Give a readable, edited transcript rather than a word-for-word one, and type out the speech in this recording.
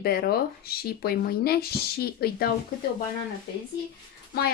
Liberă și poimâine și îi dau câte o banană pe zi. Mai